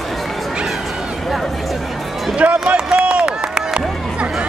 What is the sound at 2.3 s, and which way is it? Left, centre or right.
Run, right.